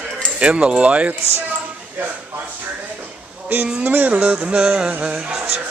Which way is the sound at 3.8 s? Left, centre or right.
Right.